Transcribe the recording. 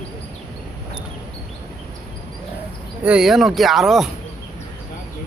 ಏನು কি আরো?